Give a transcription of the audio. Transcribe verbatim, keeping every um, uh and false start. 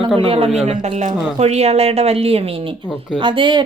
കൊഴിയാള മീനുണ്ടല്ലോ, കൊഴിയാളയുടെ വലിയ മീൻ. ഓക്കെ. അത്.